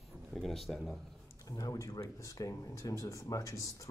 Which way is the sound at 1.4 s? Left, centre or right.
Left.